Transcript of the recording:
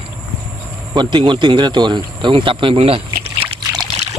อ้วนตึงอ้วนตึงแต่ละตัวนั่น แต่ต้องจับให้เบิ่งได้